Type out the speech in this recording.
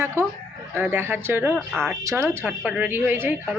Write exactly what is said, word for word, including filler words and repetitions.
থাকো দেখার জন্য। আর চলো ঝটপট রেডি হয়ে যাই, কারণ।